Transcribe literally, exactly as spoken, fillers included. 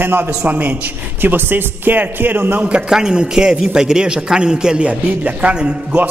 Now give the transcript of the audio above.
Renove a sua mente. Que vocês quer queiram ou não, que a carne não quer vir para a igreja, a carne não quer ler a Bíblia, a carne gosta.